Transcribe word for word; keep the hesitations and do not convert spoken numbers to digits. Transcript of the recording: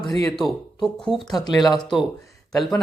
घरी येतो. तो खूप थकलेला असतो. कल्पना.